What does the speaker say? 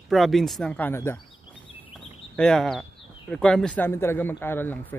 Province ng Canada. Kaya requirements namin talaga mag-aral ng French.